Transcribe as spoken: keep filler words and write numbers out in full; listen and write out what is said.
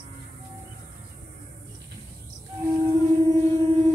(no speech)